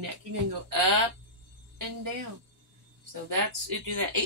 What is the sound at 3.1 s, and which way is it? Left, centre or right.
Speech, right.